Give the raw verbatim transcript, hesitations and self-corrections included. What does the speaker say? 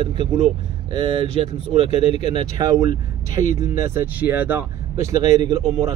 كنقولوا آه، الجهات المسؤولة كذلك انها تحاول تحيد للناس هذا الشيء هذا باش اللي غيريق الأمور.